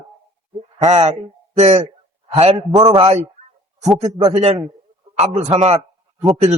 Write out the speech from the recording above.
হ্যাঁ, তে ভাইয়ের বড় ভাই মুক্তিযোদ্ধা ছিলেন আব্দুল সামাদ মুক্তিযোদ্ধা।